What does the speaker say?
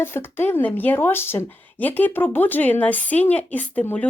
Ефективним є розчин, який пробуджує насіння і стимулює.